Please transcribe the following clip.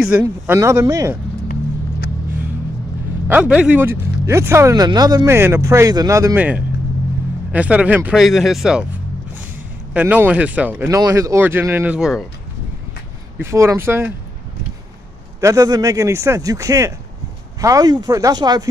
Praising another man. That's basically what you're telling another man to praise another man instead of him praising himself and knowing himself and knowing his origin in this world. You feel what I'm saying? That doesn't make any sense. You can't. How you? That's why.